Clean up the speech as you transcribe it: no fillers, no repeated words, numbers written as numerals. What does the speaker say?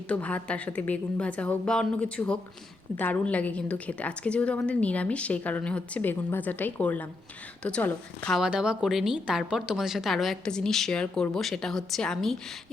ভাত, তার সাথে বেগুন ভাজা হোক বা অন্য কিছু হোক, দারুণ লাগে কিন্তু খেতে। আজকে যেহেতু আমাদের নিরামিষ, সেই কারণে হচ্ছে বেগুন ভাজাটাই করলাম। তো চলো খাওয়া দাওয়া করে নিই, তারপর তোমাদের সাথে আরও একটা জিনিস শেয়ার করব। সেটা হচ্ছে আমি